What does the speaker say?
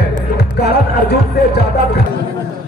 करण अर्जुन से ज्यादा।